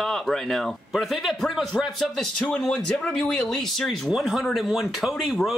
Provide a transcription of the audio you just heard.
Up right now. But I think that pretty much wraps up this 2-in-1 WWE Elite Series 101 Cody Rhodes.